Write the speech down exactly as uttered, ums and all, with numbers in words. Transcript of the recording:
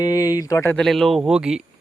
ಈ ತೋಟದಲ್ಲೆಲ್ಲೋ ಹೋಗಿ.